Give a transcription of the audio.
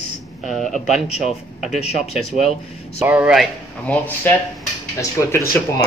A bunch of other shops as well. So, alright, I'm all set. Let's go to the supermarket.